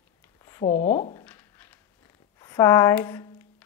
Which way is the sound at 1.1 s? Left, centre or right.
Centre.